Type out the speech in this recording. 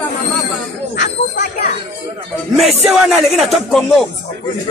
Monsieur wana aleki na Top Congo.